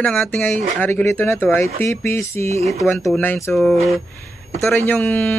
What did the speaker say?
Ng ating regulator na to ay TPC 8129. So ito rin yung